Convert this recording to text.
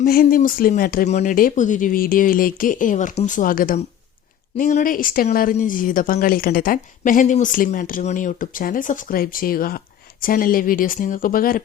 മെഹന്തി മുസ്ലിം മാട്രിമോണിയുടെ പുതിയൊരു വീഡിയോയിലേക്ക് ഏവർക്കും സ്വാഗതം. നിങ്ങളുടെ ഇഷ്ടങ്ങളറിഞ്ഞ് ജീവിത പങ്കാളി കണ്ടെത്താൻ മെഹന്തി മുസ്ലിം matrimony YouTube channel subscribe ചെയ്യുക. ചാനലിലെ വീഡിയോസ് നിങ്ങൾക്ക്.